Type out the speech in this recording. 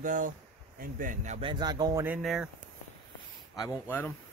Belle and Ben. Now, Ben's not going in there. I won't let him.